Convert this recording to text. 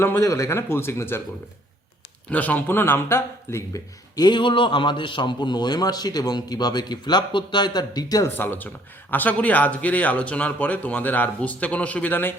বোঝা গেল? এখানে ফুল সিগনেচার করবে না, সম্পূর্ণ নামটা লিখবে। এই হলো আমাদের সম্পূর্ণ ওএমআর শিট এবং কিভাবে কি ফিল আপ করতে হয় তার ডিটেলস আলোচনা। আশা করি আজকের এই আলোচনার পরে তোমাদের আর বুঝতে কোনো অসুবিধা নেই।